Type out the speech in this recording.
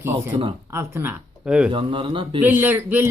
Altına. Altına. Evet. Yanlarına 5. Beller.